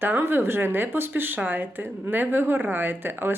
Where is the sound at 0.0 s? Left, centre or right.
Right.